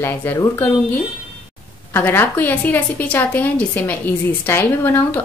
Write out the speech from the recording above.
ज़रूर करूँगी। अगर आप कोई ऐसी रेसिपी चाहते हैं जिसे मैं इजी स्टाइल में बनाऊं तो